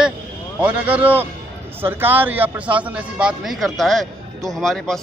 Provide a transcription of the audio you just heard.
और अगर सरकार या प्रशासन ऐसी बात नहीं करता है तो हमारे पास।